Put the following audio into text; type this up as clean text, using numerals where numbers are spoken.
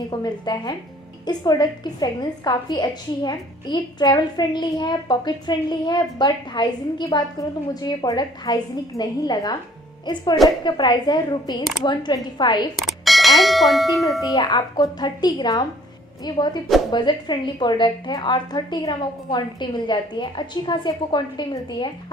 को मिलता है। इस प्रोडक्ट की फ्रेगनेंस काफ़ी अच्छी है। ये ट्रैवल फ्रेंडली है, पॉकेट फ्रेंडली है, बट हाइजीन की बात करूँ तो मुझे ये प्रोडक्ट हाइजीनिक नहीं लगा। इस प्रोडक्ट का प्राइस है ₹125 एंड क्वांटिटी मिलती है आपको 30 ग्राम। ये बहुत ही budget friendly product है और 30 ग्राम आपको क्वांटिटी मिल जाती है, अच्छी खासी आपको क्वांटिटी मिलती है।